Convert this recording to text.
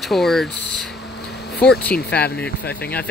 Towards 14th Avenue in Fiffing. I